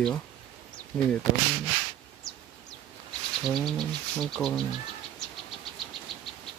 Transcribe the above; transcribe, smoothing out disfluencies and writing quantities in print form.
Ni, tau, tau, tau, tau.